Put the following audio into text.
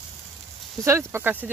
Представляете, пока сидела.